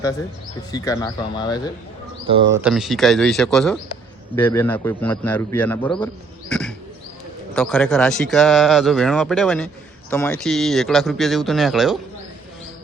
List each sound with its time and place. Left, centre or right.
0.7 s speech: centre
2.2 s speech: centre
2.6 s speech: centre
6.5 s a sound: centre
7.5 s speech: centre